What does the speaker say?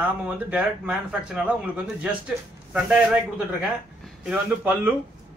நாம வந்து டைரக்ட் மேனுஃபேக்சர்னால உங்களுக்கு வந்து ஜஸ்ட் 2000 ரூபாய்க்கு கொடுத்துட்டு இருக்கேன். இது வந்து பல்லு.